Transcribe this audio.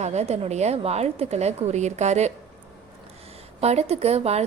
தன்னுடைய வாழ்த்துக்களை கூறியிருக்காரு. படத்துக்கு வாழ்த்து.